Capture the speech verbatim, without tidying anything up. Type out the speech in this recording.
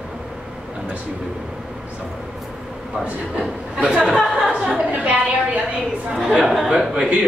Unless you live in some other parts of the world. But, In a bad area, maybe so. Yeah, but, but here.